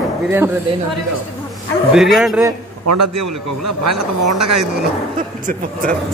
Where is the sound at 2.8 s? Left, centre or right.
Right.